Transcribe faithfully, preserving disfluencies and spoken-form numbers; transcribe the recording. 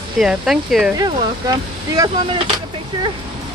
Yeah, thank you. You're welcome. Do you guys want me to take a picture?